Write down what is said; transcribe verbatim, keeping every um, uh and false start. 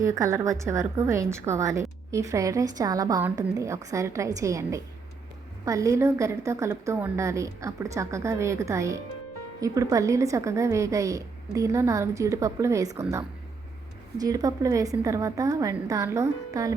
Colour వచ్చే వరకు వేయించుకోవాలి. ఈ ఫ్రైడ్ రైస్ చాలా బాగుంటుంది, ఒకసారి ట్రై చేయండి. పల్లీలు గరిటతో కలుపుతూ ఉండాలి, అప్పుడు చక్కగా వేగుతాయి. ఇప్పుడు పల్లీలు చక్కగా వేగాయి. దీనిలో నాలుగు జీడిపప్పులు వేసుకుందాం. జీడిపప్పులు వేసిన తర్వాత దానిలో తాలింపు.